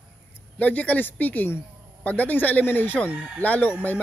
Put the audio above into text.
Logically speaking, pagdating sa elimination, lalo may